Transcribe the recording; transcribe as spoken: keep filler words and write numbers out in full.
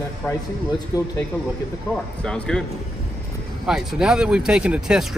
That pricing, let's go take a look at the car. Sounds good. All right, so now that we've taken a test